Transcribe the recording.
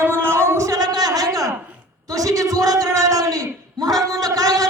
म्हणलं, अहो उशाला काय आहे का? तशी ती जोरात रडायला लागली. महाराज म्हणलं, काय झालं?